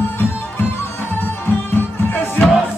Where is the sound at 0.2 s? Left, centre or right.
Left.